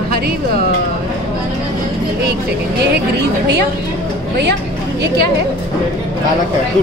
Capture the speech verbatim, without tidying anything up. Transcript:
हरी, एक सेकेंड, ये है ग्रीन। भैया भैया ये क्या है? पालक है।